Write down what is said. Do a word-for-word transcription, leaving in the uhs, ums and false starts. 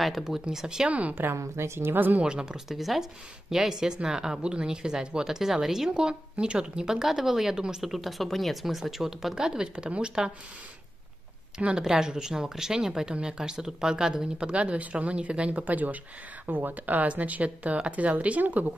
Это будет не совсем прям, знаете, невозможно просто вязать, я, естественно, буду на них вязать. Вот, отвязала резинку, ничего тут не подгадывала, я думаю, что тут особо нет смысла чего-то подгадывать, потому что надо пряжу ручного крашения, поэтому, мне кажется, тут подгадывай, не подгадывай, все равно нифига не попадешь. Вот, значит, отвязала резинку и буквально